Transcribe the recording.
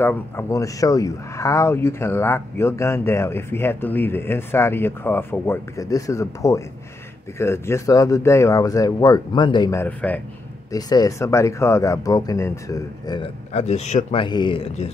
I'm going to show you how you can lock your gun down if you have to leave it inside of your car for work, because this is important. Because just the other day I was at work, Monday matter of fact, they said somebody's car got broken into, and I just shook my head and just